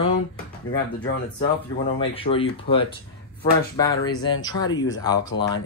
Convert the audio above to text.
You grab the drone itself. You're going to make sure you put fresh batteries in. Try to use alkaline.